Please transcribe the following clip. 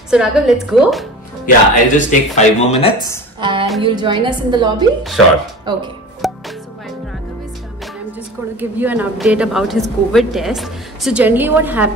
So Raghav, let's go. Yeah, I'll just take 5 more minutes. And you'll join us in the lobby? Sure. Okay. So while Raghav is coming, I'm just going to give you an update about his COVID test. So generally what happens